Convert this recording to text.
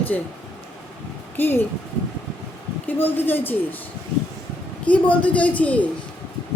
কি কি বলতে চাইছিস? কি বলতে চাইছিস?